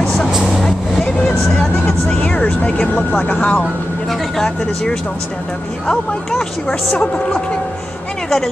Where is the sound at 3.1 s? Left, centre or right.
Left.